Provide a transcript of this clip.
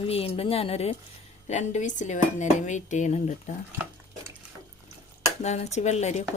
വീണ്ടും ഞാനൊരു 2 whistle വരുന്നേരം wait ചെയ്യുന്നുണ്ട് കേട്ടോ. എന്താണെന്ന് വെച്ചാൽ വെള്ളരിയൊക്കെ.